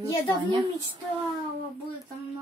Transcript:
Я давно мечтала об этом.